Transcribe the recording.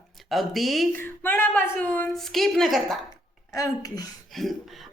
अगदी मनापासून. स्किप न करता. ओके.